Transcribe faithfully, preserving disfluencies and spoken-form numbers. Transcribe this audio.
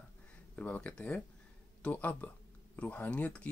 फिर बाबा कहते हैं तो अब रूहानियत की।